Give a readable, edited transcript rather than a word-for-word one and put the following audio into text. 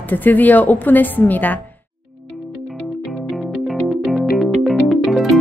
드디어 오픈했습니다.